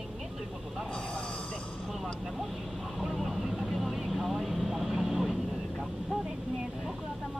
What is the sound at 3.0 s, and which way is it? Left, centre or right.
Vehicle, centre.